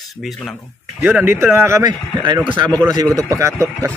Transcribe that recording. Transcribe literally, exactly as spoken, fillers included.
Bihis mo na ako. Yun, nandito na nga kami. Ayun, kasama ko lang si Pakatok Pakatok.